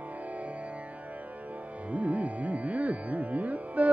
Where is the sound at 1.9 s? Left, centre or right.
Right.